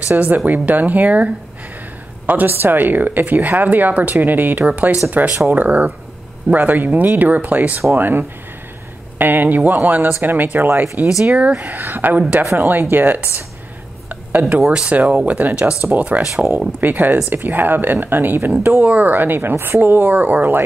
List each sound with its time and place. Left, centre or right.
0.1 s speech: right
11.1 s speech: centre
11.3 s speech: right
14.9 s speech: right
16.2 s speech: centre
16.5 s speech: right